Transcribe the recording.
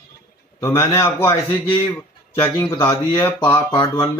तो मैंने आपको आईसी की चेकिंग बता दी है पार्ट 1 में।